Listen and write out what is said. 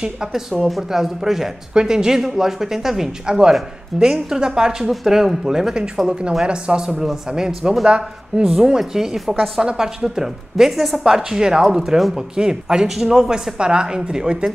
A pessoa por trás do projeto. Ficou entendido? Lógico 80-20. Agora, dentro da parte do trampo, lembra que a gente falou que não era só sobre lançamentos? Vamos dar um zoom aqui e focar só na parte do trampo. Dentro dessa parte geral do trampo aqui, a gente de novo vai separar entre 80